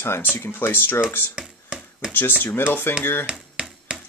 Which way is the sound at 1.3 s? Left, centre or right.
Centre.